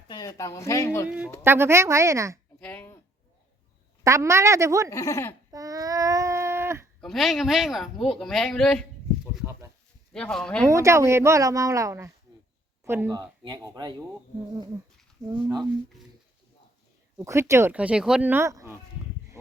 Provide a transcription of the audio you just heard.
แต่ตามกำแพงพุ่น ตามกระแพงไผอะน่ะ กำแพง ตำมาแล้วแต่พุ่นตา กำแพงกำแพงว่ะบุกำแพงไปเลย คนขับเลย เดี๋ยวของกำแพง โอ้เจ้าเห็นบ่เราเมาเหล้าน่ะเพิ่น ก็แงะออกก็ได้อยู่ อืม เนาะ คือเจิดเขาใช่คนเนาะ อืม